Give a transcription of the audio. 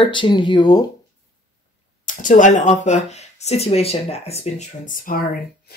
Alerting you to a lot of a situation that has been transpiring.